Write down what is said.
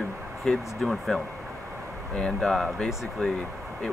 Kids doing film. And basically, it